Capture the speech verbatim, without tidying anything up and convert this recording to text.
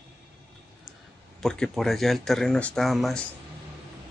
Porque por allá el terreno estaba más.